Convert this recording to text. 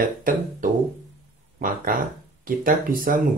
Tentu, maka kita bisa.